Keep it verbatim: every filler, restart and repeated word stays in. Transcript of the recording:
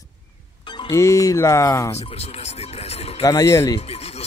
Y la, la Nayeli.